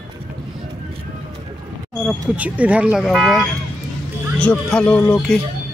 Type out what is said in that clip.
और अब कुछ इधर लगा हुआ है जो फलों वलों की।